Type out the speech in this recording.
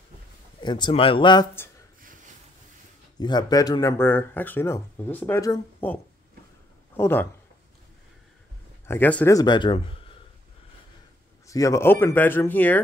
And to my left, you have bedroom number, actually no, is this a bedroom? Whoa, hold on. I guess it is a bedroom. So you have an open bedroom here.